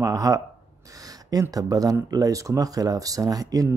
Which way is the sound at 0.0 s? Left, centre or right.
Right.